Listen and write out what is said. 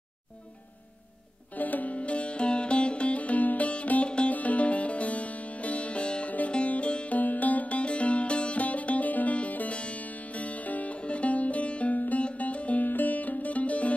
(no speech)